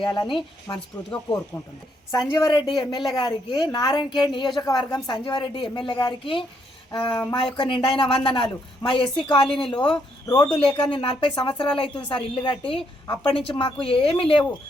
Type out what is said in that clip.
చేయాలని మనస్ఫూర్తిగా కోరుకుంటున్నాను. సంజీవరెడ్డి ఎమ్మెల్యే గారికి, నారాయణఖేడ్ నియోజకవర్గం సంజీవరెడ్డి ఎమ్మెల్యే గారికి మా యొక్క నిండైన వందనాలు. మా ఎస్సీ కాలనీలో రోడ్డు లేక నేను 40 సంవత్సరాలు అవుతుంది సార్ ఇల్లు కట్టి. అప్పటి నుంచి మాకు ఏమీ లేవు.